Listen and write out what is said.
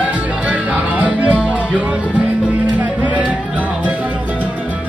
I don't want your dog.